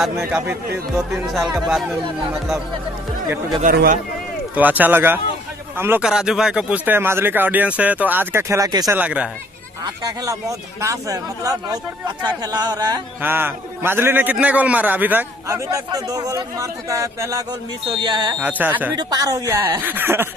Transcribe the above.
बाद में काफी 2-3 साल के बाद में मतलब गेट टुगेदर हुआ तो अच्छा लगा। हम लोग का राजू भाई को पूछते हैं, माजली का ऑडियंस है, तो आज का खेला कैसा लग रहा है? आज का खेला बहुत खास है, मतलब बहुत अच्छा खेला हो रहा है। हाँ, माजली ने कितने गोल मारा अभी तक? अभी तक तो 2 गोल मार चुका है, पहला गोल मिस हो गया है। अच्छा। आदमी तो पार हो गया है।